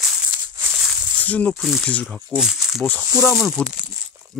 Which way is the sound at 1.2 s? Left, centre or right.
Left.